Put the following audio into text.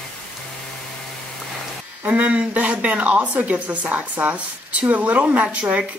And then the headband also gives us access to a little metric.